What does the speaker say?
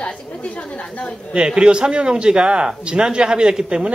아직 petition은 안 나와 있는 네, 그리고 서명용지가 지난주에 합의됐기 때문에.